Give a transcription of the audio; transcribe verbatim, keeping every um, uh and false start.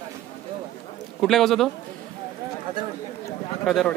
कुठल्या गावचा तो? खादरवाडी.